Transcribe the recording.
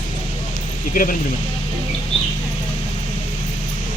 ಈ ಕಡೆ ಬನ್ನಿ ಬಿಡಿ.